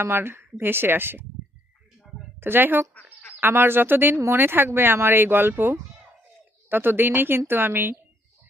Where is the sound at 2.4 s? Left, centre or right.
Right.